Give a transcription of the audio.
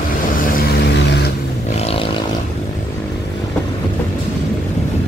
(no speech)